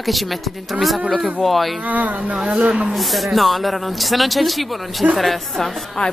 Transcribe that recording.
Che ci metti dentro, mi sa, quello che vuoi. Ah, no, allora non mi interessa. No, allora se non c'è il cibo non ci interessa. Ah,